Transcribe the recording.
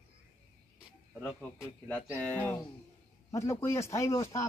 रख के खिलाते हैं। मतलब कोई अस्थायी व्यवस्था।